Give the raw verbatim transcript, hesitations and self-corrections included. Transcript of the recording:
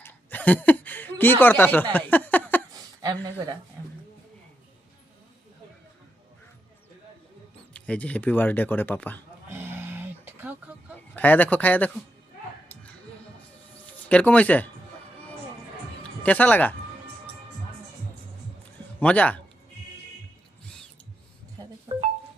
কি করতাছ? এমনি করে। এই যে হ্যাপি বার্থডে করে পাপা। খাও খাও খাও। খায়া দেখো, খায়া দেখো কিরকম হয়েছে, কেসা লাগা, মজা। খায়া দেখো।